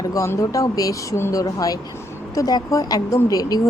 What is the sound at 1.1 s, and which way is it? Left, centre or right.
Speech, left.